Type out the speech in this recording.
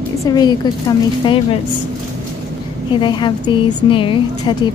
These are really good family favourites. Here they have these new teddy